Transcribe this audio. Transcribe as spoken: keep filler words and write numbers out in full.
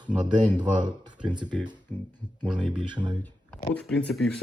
На день, два, в принципі, можна і більше навіть. От, в принципі, і все.